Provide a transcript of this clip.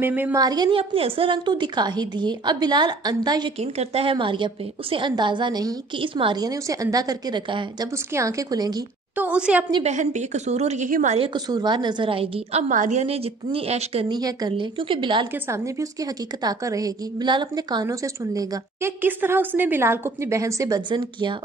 में मारिया ने अपने असल रंग तो दिखा ही दिए। अब बिलाल अंधा यकीन करता है मारिया पे। उसे अंदाजा नहीं कि इस मारिया ने उसे अंधा करके रखा है। जब उसकी आंखें खुलेंगी तो उसे अपनी बहन बेकसूर और यही मारिया कसूरवार नजर आएगी। अब मारिया ने जितनी ऐश करनी है कर ले, क्योंकि बिलाल के सामने भी उसकी हकीकत आकर रहेगी। बिलाल अपने कानों से सुन लेगा कि किस तरह उसने बिलाल को अपनी बहन से बदजन किया।